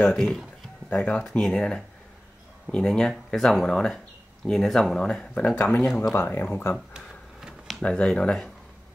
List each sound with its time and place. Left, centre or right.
0.0 s speech: centre
5.6 s speech: left
6.9 s a sound: centre
7.8 s speech: centre